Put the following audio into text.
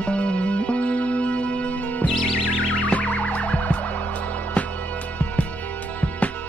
(no speech)